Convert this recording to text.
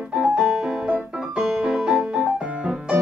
(no speech)